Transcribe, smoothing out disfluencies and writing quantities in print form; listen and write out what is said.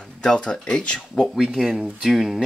Delta H. What we can do